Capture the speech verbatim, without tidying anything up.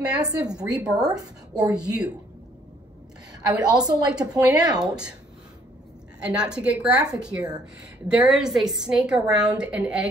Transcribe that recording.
Massive rebirth or you. I would also like to point out, and not to get graphic here, there is a snake around an egg.